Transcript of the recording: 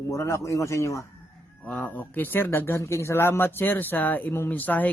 Mura na akong ingon sa inyo ha. Ah, okay sir, daghan king salamat, sir, sa imong mensahe.